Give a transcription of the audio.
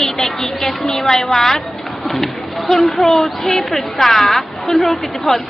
เด็กหญิงเกษณีไวยวัฒน์ คุณครูที่ปรึกษา คุณครูกิติผล